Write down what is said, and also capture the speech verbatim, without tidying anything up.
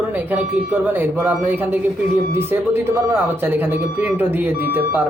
এখানে ক্লিক করবেন। এরপর আপনি এখান থেকে পিডিএফ দিয়ে সেভও দিতে পারবেন, আবার চাইলে এখান থেকে প্রিন্টও দিয়ে দিতে পারবেন।